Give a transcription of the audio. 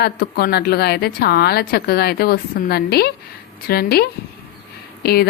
అతుక్కున్నట్లుగా అయితే చాలా చక్కగా అయితే వస్తుందండి. చూడండి, ఈ విధంగా.